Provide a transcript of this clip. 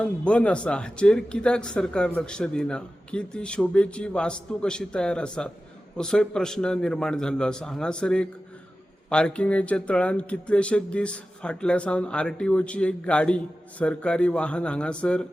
बंद आसा. हाचेर कित्याक सरकार लक्ष दिना की ती शोभेची वास्तू कशी तयार आसात असोय प्रश्न निर्माण जाल्लो आसा. हांगासर एक पार्किंगेच्या तळान कितलेशेच दीस फाटल्या सावन RTOची एक गाडी, सरकारी वाहन हांगासर.